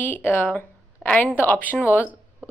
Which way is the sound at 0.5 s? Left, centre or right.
Left.